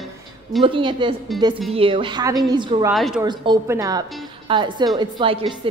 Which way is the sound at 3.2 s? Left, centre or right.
Centre.